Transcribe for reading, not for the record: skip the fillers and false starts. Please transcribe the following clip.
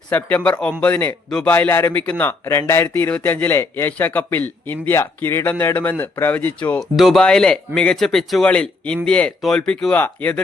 September 9-ന് ദുബായിൽ ആരംഭിക്കുന്ന 2025-ലെ Asia കപ്പിൽ ഇന്ത്യ കിരീടം നേടുമെന്ന് പ്രവചിച്ചു. ദുബായിലെ മികച്ച പിച്ചുകളിൽ ഇന്ത്യയെ തോൽപ്പിക്കുക എതിർ